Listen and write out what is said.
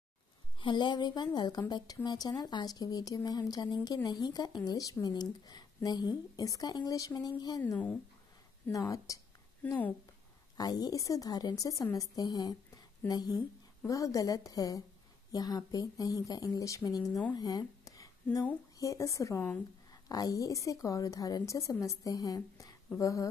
Hello everyone, welcome back to my channel. आज के video में हम जानेंगे नहीं का इंग्लिश मीनिंग। नहीं, इसका इंग्लिश मीनिंग है नो, not, नोप। आइए इस उदाहरण से समझते हैं। नहीं, वह गलत है। यहाँ पे नहीं का English meaning no है। No, he is wrong. आइए इसे एक और उदाहरण से समझते हैं। वह।